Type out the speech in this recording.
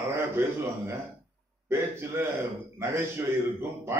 அழகா பேசுவாங்க, பேச்சுல நகைச்சுவை இருக்கும்.